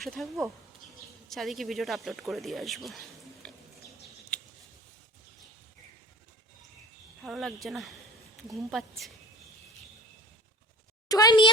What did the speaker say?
বসে থাকবো, চারিদিকে ভিডিওটা আপলোড করে দিয়ে আসবো। ভালো লাগছে না, ঘুম পাচ্ছে। একটুখানি নিয়ে।